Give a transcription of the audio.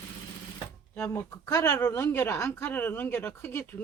자, 뭐 그 카라로 넘겨라 안 카라로 넘겨라 크게.